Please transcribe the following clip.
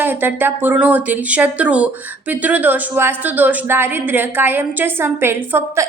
आहेत तर त्या पूर्ण होतील. शत्रू, पितृदोष, वास्तुदोष, दारिद्र्य कायमचे संपेल. फक्त.